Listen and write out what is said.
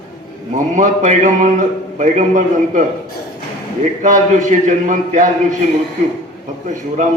मोहम्मद पैगंबर नंतर एकाच दिवशी जन्म, त्याच दिवशी मृत्यू फक्त शिवराम.